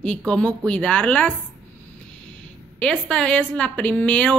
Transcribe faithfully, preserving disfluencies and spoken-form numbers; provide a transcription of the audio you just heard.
y cómo cuidarlas. Esta es la primera.